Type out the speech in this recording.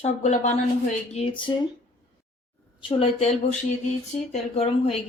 সবগুলো বানানো হয়ে গিয়েছে। চুলায় তেল বসিয়ে দিয়েছি, তেল গরম হয়ে।